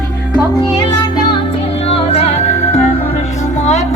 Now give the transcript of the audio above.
কোকিলা ডাকিল রে, এমন সময়।